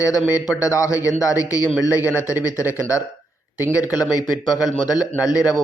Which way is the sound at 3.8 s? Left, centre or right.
Left.